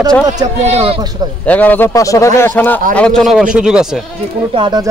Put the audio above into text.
আচ্ছা, আপনি 11,500 টাকা। 11,500 টাকা, এখানে আলোচনা করার সুযোগ আছে। যে কোনোটা 8,000।